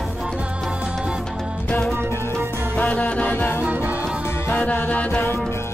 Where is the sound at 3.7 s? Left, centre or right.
Right.